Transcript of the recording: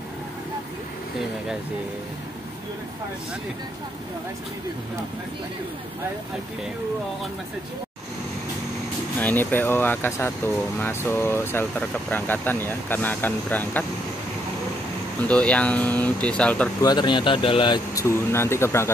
Terima kasih. See you next time. Nice to meet you. Thank you. I keep you on message. Nah, ini PO AK1 masuk shelter keberangkatan ya, karena akan berangkat. Untuk yang di shelter 2 ternyata ada laju nanti keberangkatan.